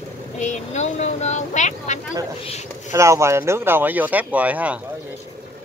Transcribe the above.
Thì no no no phát anh. Ở đâu mà nước đâu mà vô tép hoài ha.